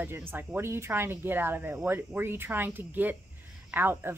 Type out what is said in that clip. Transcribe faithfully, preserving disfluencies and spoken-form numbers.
Legends? Like, what are you trying to get out of it? What were you trying to get out of